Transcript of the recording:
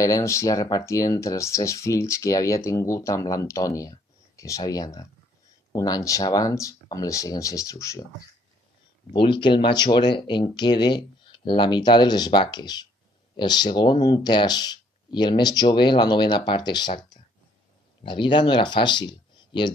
L'herència a repartir entre els tres fills que havia tingut amb l'Antònia, que s'havia anat un any abans, amb les següents instruccions: "Vull que el major em quede la meitat de les vaques, el segon un terç i el més jove la novena part exacta." La vida no era fàcil i els